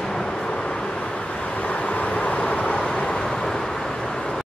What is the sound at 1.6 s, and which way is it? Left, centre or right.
Vehicle, left.